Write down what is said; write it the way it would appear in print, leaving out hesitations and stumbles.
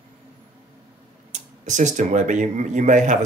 A system where you may have a